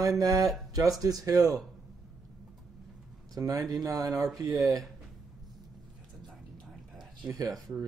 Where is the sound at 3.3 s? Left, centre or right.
Right.